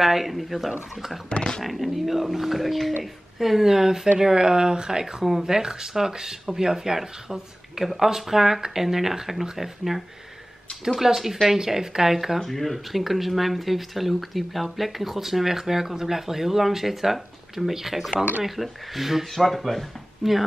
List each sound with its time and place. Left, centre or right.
0.0 s speech: centre
1.3 s speech: left
1.6 s speech: centre
12.4 s speech: centre